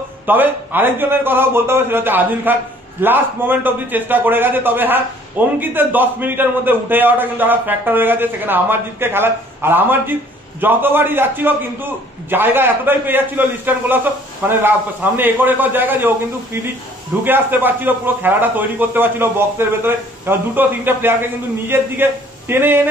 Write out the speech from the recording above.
তবে আরেকজনের কথাও বলতে হবে, সেটা হচ্ছে আদিল খান, লাস্ট মোমেন্ট অব্দি চেষ্টা করে গেছে। তবে হ্যাঁ, অঙ্কিতের 10 মিনিটের মধ্যে উঠে যাওয়াটা কিন্তু একটা ফ্যাক্টর হয়ে গেছে। সেখানে আমারজিৎকে খেলায়, আর আমারজিৎ যতবারই যাচ্ছিল কিন্তু জায়গা এতটাই পেয়ে যাচ্ছিল লিস্টন কোলাসো, মানে সামনে একর একর জায়গা যে ও কিন্তু ফ্রিলি ঢুকে আসতে পারছিল, পুরো খেলাটা তৈরি করতে পারছিল বক্সের ভেতরে। দুটো তিনটে প্লেয়ারকে কিন্তু নিজের দিকে টেনে এনে।